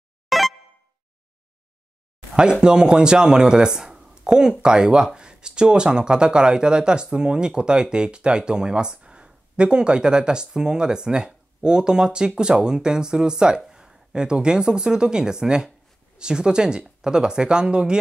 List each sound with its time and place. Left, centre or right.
0.3 s music: centre
2.6 s speech: centre